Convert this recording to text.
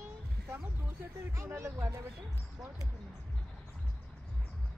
समझ दूसरे से भी टूना लगवा ले बेटे, बहुत अच्छा।